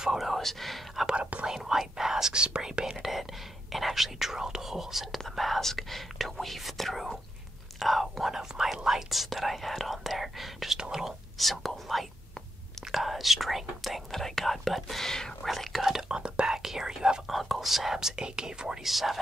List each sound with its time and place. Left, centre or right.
0.0 s speech: centre
0.3 s speech: centre
1.1 s speech: right
1.4 s speech: centre
2.4 s speech: right
5.3 s speech: centre
11.3 s speech: centre
14.1 s speech: centre
15.4 s speech: centre
15.9 s speech: centre
17.3 s speech: centre
18.9 s speech: centre